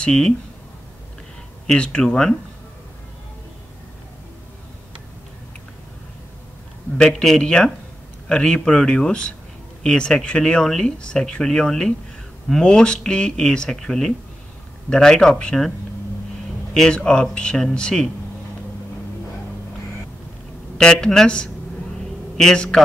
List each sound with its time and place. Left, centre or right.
0.0 s speech: centre
1.7 s speech: centre
7.0 s speech: centre
16.7 s speech: centre
20.7 s speech: centre